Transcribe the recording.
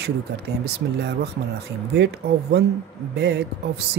शुरू करते हैं। बिस्मिल्लाहिर्रहमानिर्रहीम। Weight of one bag of